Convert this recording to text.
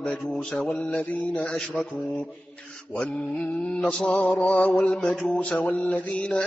والمجوس والذين أشركوا. والنصارى والمجوس والذين.